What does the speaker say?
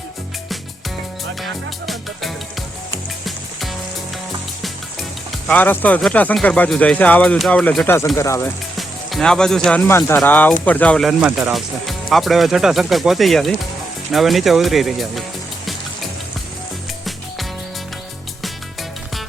આ રસ્તો જટાશંકર બાજુ જાય છે. આ બાજુ જાવ એટલે જટાશંકર આવે ને આ બાજુ છે હનુમાન ધારા. આ ઉપર જાવ એટલે હનુમાન ધારા આવશે. આપણે હવે જટાશંકર પહોંચી ગયા છીએ ને હવે નીચે ઉતરી રહ્યા છીએ.